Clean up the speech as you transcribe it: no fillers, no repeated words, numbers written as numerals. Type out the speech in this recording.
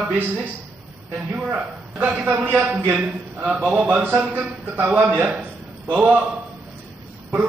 Business and human right. Juga kita melihat mungkin bahwa barusan kan ketahuan ya bahwa.